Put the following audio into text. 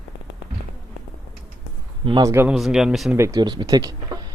Mazgalımızın gelmesini bekliyoruz bir tek.